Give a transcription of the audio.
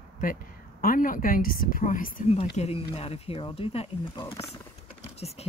But I'm not going to surprise them by getting them out of here. I'll do that in the box. Just keep.